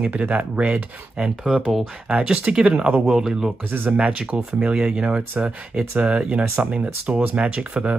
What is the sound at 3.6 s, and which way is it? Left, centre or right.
Speech, right.